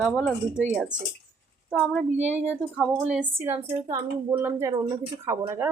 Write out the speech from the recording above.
বলো দুটোই আছে। তো আমরা বিরিয়ানি যেহেতু খাবো বলে এসেছিলাম, সেহেতু আমি বললাম যে আর অন্য কিছু খাবো না, কারণ।